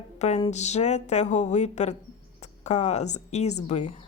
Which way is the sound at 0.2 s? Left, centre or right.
Left.